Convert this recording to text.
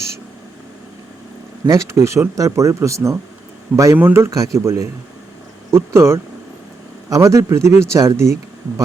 Next question, তারপরের প্রশ্ন, বায়ুমণ্ডল কাকে বলে? উত্তর, আমাদের পৃথিবীর চারদিক।